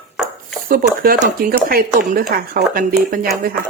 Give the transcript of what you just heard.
ซุปบะเขือต้องกินกับไข่ต้มด้วยค่ะ เข้ากันดีเป็นหยังเลยค่ะ